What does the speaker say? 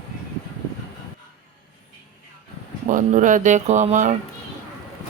বন্ধুরা দেখো আমার।